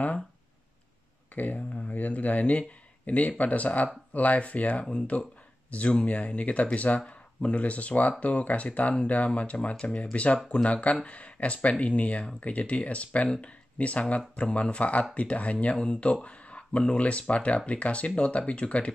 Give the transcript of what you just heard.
Oke ya, nah, ini pada saat live ya untuk Zoom ya. Ini kita bisa menulis sesuatu, kasih tanda, macam-macam ya. Bisa gunakan S Pen ini ya. Oke, jadi S Pen ini sangat bermanfaat tidak hanya untuk menulis pada aplikasi Note, tapi juga di